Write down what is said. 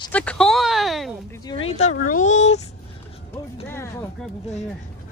The corn! Did you read the rules? Oh, Grandpa's right here.